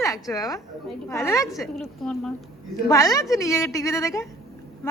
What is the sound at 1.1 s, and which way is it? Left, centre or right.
Speech, centre.